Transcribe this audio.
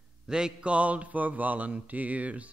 They called for volunteers.